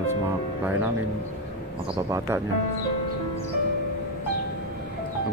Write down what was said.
Sa mga kapitbahay namin, mga kababata niya.